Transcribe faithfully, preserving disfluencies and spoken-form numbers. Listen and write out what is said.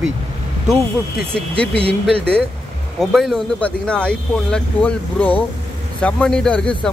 Two fifty six G B inbuilt mobile வந்து பார்த்தீங்கன்னா ஐஃபோனில் twelve pro செம்ம நீட்டாக இருக்குது.